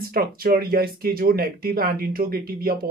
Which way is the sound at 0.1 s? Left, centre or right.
Right.